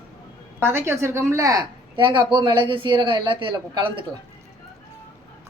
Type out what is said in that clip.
வதக்கி வச்சுருக்கோம்ல தேங்காய் பூ, மிளகு, சீரகம் எல்லாத்தையும் இதில் கலந்துக்கலாம்.